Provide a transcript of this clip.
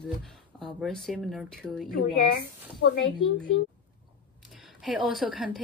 Very similar to 主人，我没听清。 He also contains.